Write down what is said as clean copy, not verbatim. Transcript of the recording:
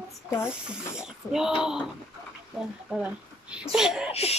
Yo. Yeah, bye bye.